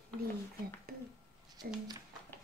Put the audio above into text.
Liverpool.